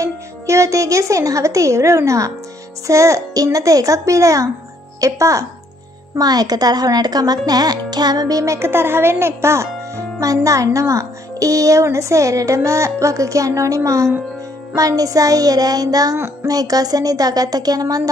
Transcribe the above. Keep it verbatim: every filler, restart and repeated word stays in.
යුවතියගේ සිනහව තීව්‍ර වුණා. සර්, ඉන්න තේ එකක් බීලා යන්. එපා. මා එක්ක තරහ වුණාට කමක් නෑ. කෑම බීම එක්ක තරහ වෙන්න එපා. මං දන්නවා ඊයේ වුණ සේරටම වග කියන්න ඕනි මං. මං නිසා ඊයේ රෑ ඉඳන් මේක අස්සේ නිදාගත්තා කියලා මං.